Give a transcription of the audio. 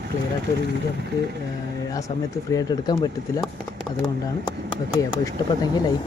ക്ലിയറായിട്ടൊരു video നമുക്ക് ആ സമയത്ത് ഫ്രീ ആയിട്ട് എടുക്കാൻ പറ്റത്തില്ല, അതുകൊണ്ടാണ്. ഓക്കെ, അപ്പോൾ ഇഷ്ടപ്പെട്ടെങ്കിൽ ലൈക്ക്.